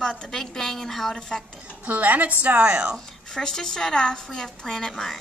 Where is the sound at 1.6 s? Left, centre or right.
Right.